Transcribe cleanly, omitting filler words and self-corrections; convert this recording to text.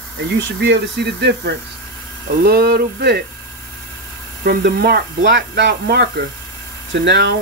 And you should be able to see the difference a little bit from the blacked out marker to now.